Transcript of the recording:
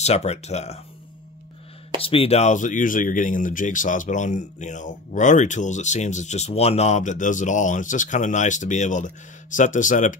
Separate speed dials that usually you're getting in the jigsaws, but on, you know, rotary tools, it seems it's just one knob that does it all. And it's just kind of nice to be able to set this up.